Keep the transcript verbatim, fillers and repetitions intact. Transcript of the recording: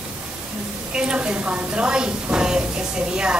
¿Qué es lo que encontró y fue, qué sería?